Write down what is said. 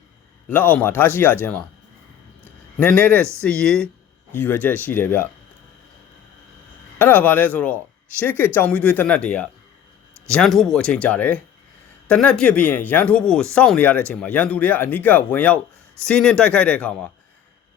လက်အောက်မှာထားရှိရခြင်းမှာနည်းနည်းတဲ့စစ်ရေးရည်ရွယ်ချက်ရှိတယ်ဗျ။အဲ့ဒါဘာလဲဆိုတော့ရှေးခေတ်ကျောက်မီးသွေးသေနတ်တွေကယမ်းထိုးဖို့အချိန်ကြာတယ်သေနတ်ပစ်ပြီးရင်ယမ်းထိုးဖို့စောင့်နေရတဲ့အချိန်မှာရန်သူတွေကအနီးကပ်ဝင်ရောက်စီးနင်းတိုက်ခိုက်တဲ့အခါမှာ။